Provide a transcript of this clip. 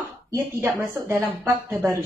Ia tidak masuk dalam bab tabarruj.